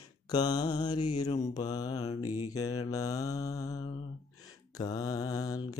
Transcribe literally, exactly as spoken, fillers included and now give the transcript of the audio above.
കാരിരുമ്പാണികളാൽ കാൽകൾ.